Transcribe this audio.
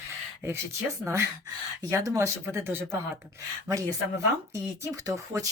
Якщо чесно, я думала, що буде дуже багато. Марія, саме вам і тим, хто хоче.